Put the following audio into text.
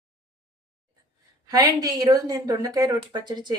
Hi అండి, ఈరోజు నేను దొండకాయ రోటి పచ్చడి.